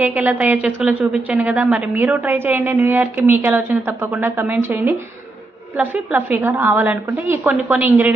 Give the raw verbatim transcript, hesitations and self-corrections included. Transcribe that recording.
Cake ఎలా తయారు చేసుకోవాలో చూపించాను కదా, మరి మీరు ట్రై చేయండి. న్యూ ఇయర్కి మీకు ఎలా వచ్చిందో తప్పకుండా కమెంట్ చేయండి. ప్లఫీ ప్లఫీగా రావాలనుకుంటే ఈ కొన్ని కొన్ని ఇంగ్రీడియంట్స్.